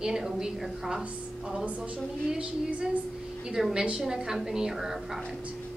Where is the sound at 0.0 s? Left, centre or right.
Centre.